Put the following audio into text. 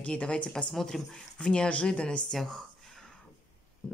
Давайте посмотрим в неожиданностях.